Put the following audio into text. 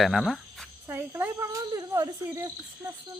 എന്നാ? സൈക്കിളായി പണിതുകൊണ്ടിരുന്നു, ഒരു സീരിയസ്നെസ്.